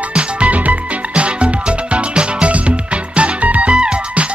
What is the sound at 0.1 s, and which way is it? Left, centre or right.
Music, right.